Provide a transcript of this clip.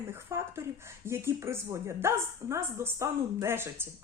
Факторів, які призводять нас до стану нежиті.